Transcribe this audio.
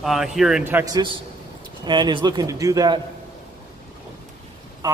here in Texas, and is looking to do that.